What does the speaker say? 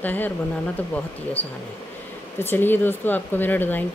है और बनाना तो बहुत ही आसान है। तो चलिए दोस्तों, आपको मेरा डिज़ाइन।